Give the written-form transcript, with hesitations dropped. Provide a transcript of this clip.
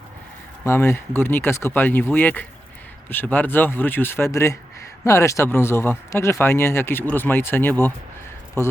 Mamy górnika z kopalni Wujek. Proszę bardzo, wrócił z Fedry. No a reszta brązowa. Także fajnie, jakieś urozmaicenie, bo